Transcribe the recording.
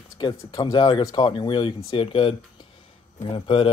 It comes out, it gets caught in your wheel, you can see it good. You're gonna put